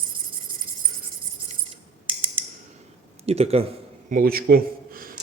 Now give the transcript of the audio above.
І таке молочко.